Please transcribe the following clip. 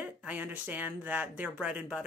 I understand that their bread and butter.